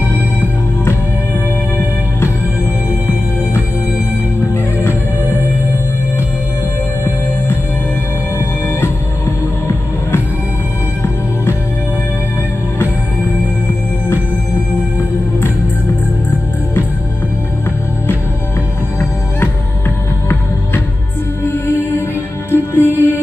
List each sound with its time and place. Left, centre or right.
2.9 s music: right
4.7 s music: left
21.5 s music: left